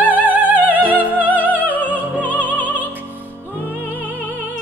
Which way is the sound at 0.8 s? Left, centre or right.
Right.